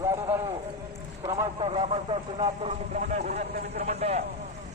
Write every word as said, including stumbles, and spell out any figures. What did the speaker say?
या ठिकाणी समस्त ग्रामस्थ, श्रीनाथ तरुण मित्रमंडळ, गुरुदत्त मित्रमंडळ.